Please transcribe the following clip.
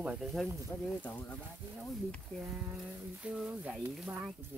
Mà Tình Hưng thì có chứ toàn là ba cái gói đi chứ gậy 30.